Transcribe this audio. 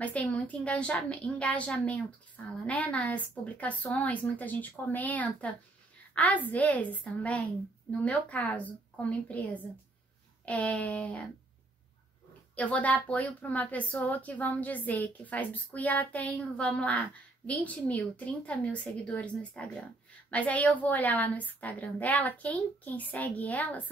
Mas tem muito engajamento que fala, né? Nas publicações, muita gente comenta. Às vezes também, no meu caso, como empresa, eu vou dar apoio para uma pessoa que, vamos dizer, que faz biscuit, ela tem, vamos lá, 20 mil, 30 mil seguidores no Instagram. Mas aí eu vou olhar lá no Instagram dela, quem segue ela